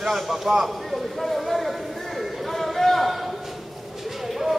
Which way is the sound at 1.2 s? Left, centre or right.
Centre.